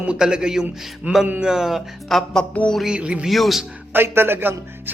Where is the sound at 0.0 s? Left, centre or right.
Centre.